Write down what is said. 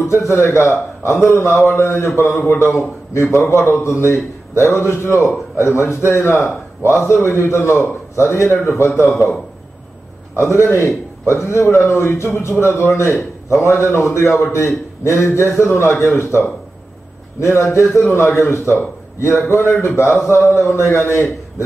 గుర్తించలేక అందరూ నా వాళ్ళని చెప్పాలనుకోవటం మీ పొరపాటు అవుతుంది. దైవ దృష్టిలో అది మంచిదైనా వాస్తవిక జీవితంలో సరైనటువంటి ఫలితాలు రావు. అందుకని ప్రతిదీ కూడాను ఇచ్చిపుచ్చుకునే ధోరణి సమాజంలో ఉంది కాబట్టి నేను ఇది చేస్తే నువ్వు నాకేమిస్తావు, నేను అది చేస్తే నువ్వు నాకేమిస్తావు, ఈ రకమైనటువంటి బేరసారాలే ఉన్నాయి. కానీ